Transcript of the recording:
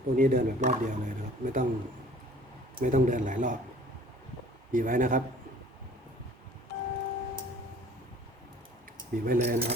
พวกนี้เดินแบบรอบเดียวเลยนะครับ ไม่ต้องเดินหลายรอบ บีบไว้นะครับ บีบไว้เลยนะครับ